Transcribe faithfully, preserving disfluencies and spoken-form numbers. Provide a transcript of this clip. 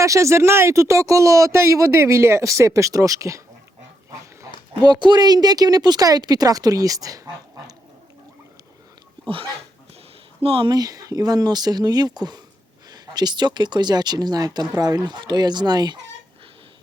Ще зерна і тут около теї води вілє всипеш трошки. Бо кури індиків не пускають під трактор їсти. О. Ну, а ми, Іван носить гноївку, чи стьоки козячі, не знаю, як там правильно, хто як знає.